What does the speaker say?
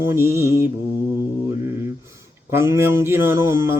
무니불 광명진언.